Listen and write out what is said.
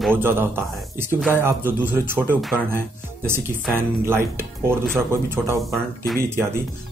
बहुत ज़्यादा होता है। इसके बजाय आप जो दूसरे छोटे उपकरण हैं जैसे कि फैन, लाइट और दूसरा कोई भी छोटा उपकरण, टीवी इत्यादि,